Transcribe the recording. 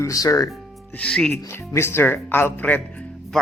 Producer si Mr. Alfred.